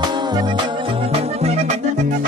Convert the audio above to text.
(no speech)